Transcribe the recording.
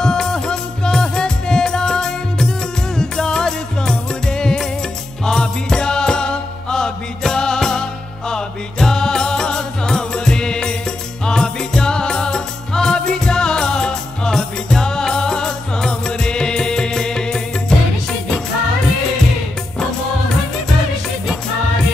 हमको है तेरा इंतजार सांवरे। आ भी जा, आ भी जा, आ भी जा सांवरे, आ भी जा, आ भी जा, आ भी जा सांवरे। दर्श दिखा रे ओ मोहन दर्श दिखा रे।